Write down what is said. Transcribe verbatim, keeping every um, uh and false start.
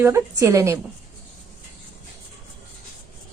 এইভাবে চেলে নেব।